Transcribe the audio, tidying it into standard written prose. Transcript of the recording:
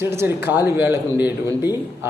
చిట్ట చివరి కాలి వేళ్లకు ఉండేటువంటి.